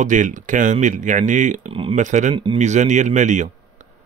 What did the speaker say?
موديل كامل، يعني مثلا الميزانية المالية.